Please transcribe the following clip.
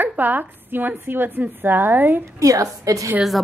Box. Do you want to see what's inside? Yes, it is a